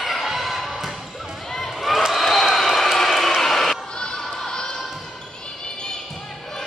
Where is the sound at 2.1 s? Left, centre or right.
Centre.